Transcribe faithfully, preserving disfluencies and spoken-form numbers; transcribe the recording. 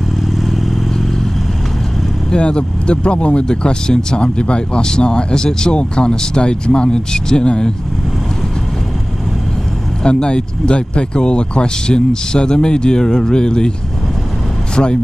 Yeah, the, the problem with the question time debate last night is it's all kind of stage managed, you know, and they, they pick all the questions, so the media are really framing.